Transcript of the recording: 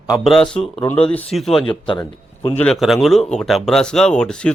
అబ్రాసు, రెండోది సీతు అని చెప్తానండి. పుంజుల యొక్క రంగులు ఒకటి అబ్రాస్గా, ఒకటి సీతు.